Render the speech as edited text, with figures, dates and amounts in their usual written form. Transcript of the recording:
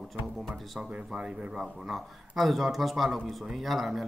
ကျွန်တော်ပုံမှန်တိဆောက်ခဲ့ variable route ကိုနော်။အဲ့ဒါဆိုကျွန်တော် transfer လုပ်ပြီးဆိုရင်ရလာတဲ့